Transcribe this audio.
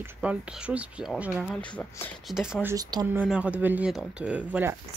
Tu parles d'autre chose, puis en général, tu vois, tu défends juste ton honneur de bélier, donc voilà.